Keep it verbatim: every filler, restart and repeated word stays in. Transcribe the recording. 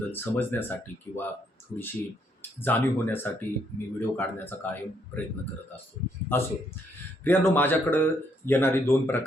समजण्यासाठी किंवा थोडीशी जाणीव होण्यासाठी मी व्हिडिओ काढण्याचा कायम प्रयत्न करत असतो. असो प्रियांनो, माझ्याकडं येणारी दोन प्रकार.